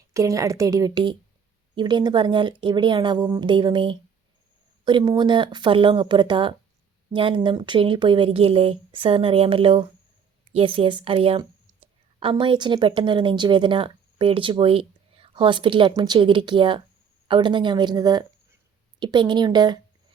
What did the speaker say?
കിരണിൽ അടുത്ത ഇടിവെട്ടി. ഇവിടെയെന്ന് പറഞ്ഞാൽ എവിടെയാണാവും ദൈവമേ? ഒരു 3 ഫർലോങ് അപ്പുറത്താ. ഞാനെന്നും ട്രെയിനിൽ പോയി വരികയല്ലേ, സാറിനറിയാമല്ലോ. യെസ് യെസ്, അറിയാം. അമ്മായിയച്ഛന് പെട്ടെന്നൊരു നെഞ്ചുവേദന, പേടിച്ചുപോയി. ഹോസ്പിറ്റലിൽ അഡ്മിറ്റ് ചെയ്തിരിക്കുക. അവിടെ നിന്നാണ് ഞാൻ വരുന്നത്. ഇപ്പം എങ്ങനെയുണ്ട്?